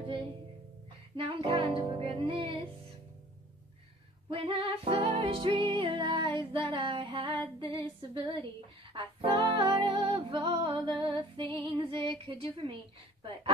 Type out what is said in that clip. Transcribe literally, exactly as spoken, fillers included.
It. Now I'm kind of regretting this. When I first realized that I had this ability, I thought of all the things it could do for me, but